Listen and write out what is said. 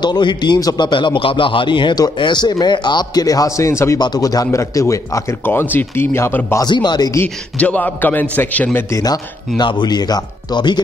दोनों ही टीम्स अपना पहला मुकाबला हारी हैं, तो ऐसे में आपके लिहाज से इन सभी बातों को ध्यान में रखते हुए आखिर कौन सी टीम यहां पर बाजी मारेगी, जवाब कमेंट सेक्शन में देना ना भूलिएगा। तो अभी के